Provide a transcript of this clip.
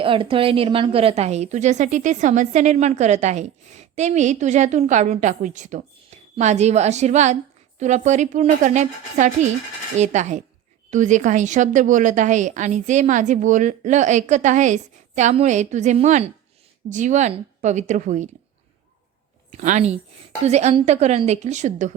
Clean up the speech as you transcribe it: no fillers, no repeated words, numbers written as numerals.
अडथळे निर्माण करत आहे, तुझ्यासाठी ते समस्या निर्माण करत आहे, ते मी तुझ्यातून काढून टाकू इच्छितो. माझे आशीर्वाद तुला परिपूर्ण करण्यासाठी येत आहेत. तू जे काही शब्द बोलत आहे आणि जे माझे बोललं ऐकत आहेस, त्यामुळे तुझे मन, जीवन पवित्र होईल आणि तुझे अंतःकरण देखील शुद्ध होईल.